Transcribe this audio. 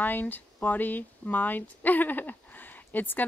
Mind, body, mind. It's gonna